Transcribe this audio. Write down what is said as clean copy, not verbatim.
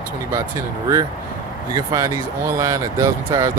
20 by 10 in the rear. You can find these online at dubsmtires.